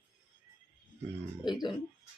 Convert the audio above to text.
এই জন্য।